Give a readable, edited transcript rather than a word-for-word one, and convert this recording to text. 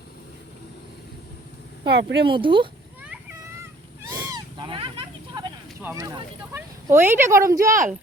বাপরে মধু, ও এইটা গরম জল।